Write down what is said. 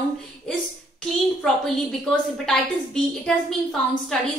Is cleaned properly, because hepatitis B, it has been found, studies